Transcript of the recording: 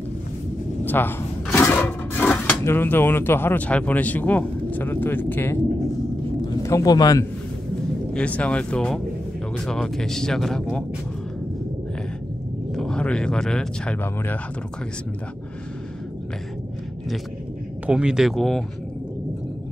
자, 여러분들 오늘 또 하루 잘 보내시고, 저는 또 이렇게 평범한 일상을 또 여기서 이렇게 시작을 하고, 예, 또 하루 일과를 잘 마무리하도록 하겠습니다. 네, 이제 봄이 되고.